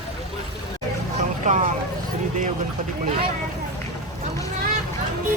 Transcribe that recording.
Sansthan Shridev Ganpatipule.